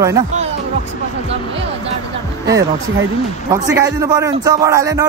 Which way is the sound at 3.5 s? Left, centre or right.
Centre.